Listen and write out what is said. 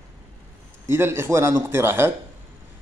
إذا الاخوان عندهم اقتراحات.